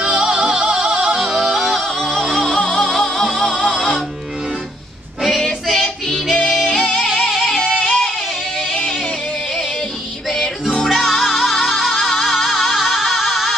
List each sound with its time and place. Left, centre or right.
0.0 s music: centre
1.2 s music: centre
2.5 s music: centre
5.4 s female singing: centre
6.3 s yodeling: centre
6.7 s music: centre
10.8 s music: centre